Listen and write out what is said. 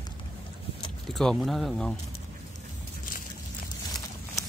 Cái cơm của nó rất là ngon.